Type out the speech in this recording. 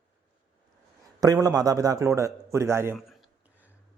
പ്രിയമുള്ള മാതാപിതാക്കളോട് ഒരു കാര്യം.